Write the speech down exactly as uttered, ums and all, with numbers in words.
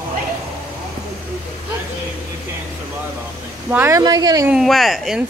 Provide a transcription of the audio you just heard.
Actually, it can't survive, I don't think. Why am I getting wet in?